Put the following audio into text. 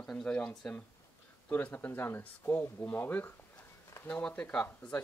Napędzającym, który jest napędzany z kół gumowych. Pneumatyka.